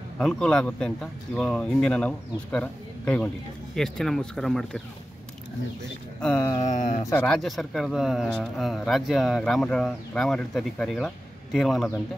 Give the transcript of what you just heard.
ಅನುಕೂಲ ಆಗುತ್ತೆ ಅಂತ ಇಂದಿನ ನಾವು ಮುಷ್ಕರ ಕೈಗೊಂಡಿದ್ದೀವಿ. ಎಷ್ಟು ದಿನ ಮುಷ್ಕರ ಮಾಡ್ತೀರಾ? ಸರ್, ರಾಜ್ಯ ಸರ್ಕಾರದ ರಾಜ್ಯ ಗ್ರಾಮಾಡಳಿತಾಧಿಕಾರಿಗಳ ತೀರ್ಮಾನದಂತೆ.